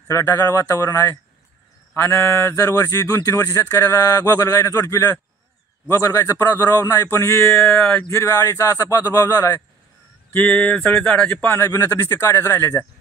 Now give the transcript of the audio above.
सगळं ढगाळ वातावरण आहे. आणि दरवर्षी 2-3 वर्षी शेतकऱ्याला गोगलगायनं जोडपिलं. गोगलगायचा प्रादुर्भाव नाही, पण ही हिरव्या आळीचा असा प्रादुर्भाव झाला आहे की सगळे झाडाची पानं बिनं तर नुसते काड्याच राहिल्या त्या.